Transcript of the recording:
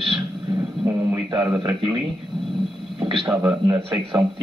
Um militar da Fretilin, que estava na secção.